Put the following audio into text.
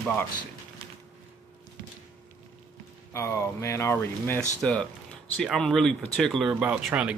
Box it. Oh man, I already messed up. See, I'm really particular about trying to